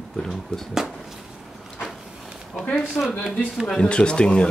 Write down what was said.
Okay, so these two methods. Interesting.